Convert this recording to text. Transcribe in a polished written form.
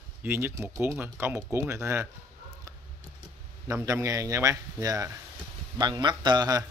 Duy nhất một cuốn thôi, có một cuốn này thôi ha. 500 ngàn nha bác. Dạ. Băng master ha.